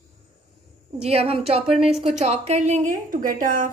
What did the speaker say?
जी अब हम चॉपर में इसको चॉप कर लेंगे to get a